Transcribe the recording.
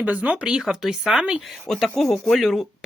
Ніби знов приїхав той самий отакого кольору.